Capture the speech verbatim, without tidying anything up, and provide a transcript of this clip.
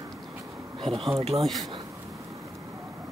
Had a hard life.